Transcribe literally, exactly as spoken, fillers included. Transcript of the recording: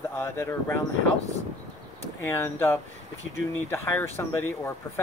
uh, that are around the house. And uh, if you do need to hire somebody or a professional,